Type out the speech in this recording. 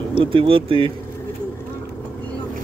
Putih-putih.